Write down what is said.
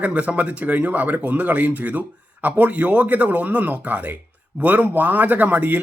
വിസമ്മതിച്ചു കഴിഞ്ഞു, അവരെ കൊന്നുകളയും ചെയ്തു. അപ്പോൾ യോഗ്യതകളൊന്നും നോക്കാതെ വെറും വാചകമടിയിൽ.